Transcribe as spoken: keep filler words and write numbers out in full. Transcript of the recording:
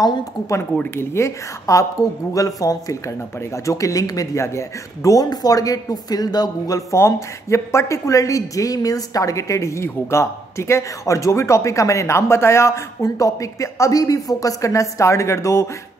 Coupon code के लिए आपको Google form fill करना पड़ेगा, जो कि लिंक में दिया गया है। Don't forget to fill the Google form. ये particularly JEE mains targeted ही होगा, ठीक है। और जो भी टॉपिक का मैंने नाम बताया उन टॉपिक पे अभी भी फोकस करना स्टार्ट कर दो।